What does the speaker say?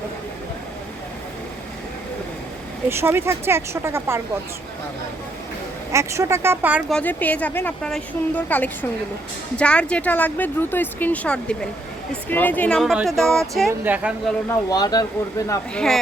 এই সবই থাকছে 100 টাকা পার গজ। 100 টাকা পার গজে পেয়ে যাবেন আপনারা এই সুন্দর কালেকশনগুলো। যার যেটা লাগবে দ্রুত স্ক্রিনশট দিবেন। স্ক্রিনে যে নাম্বারটা দেওয়া আছে। দেখান গেল না, অর্ডার করবেন আপনারা। হ্যাঁ।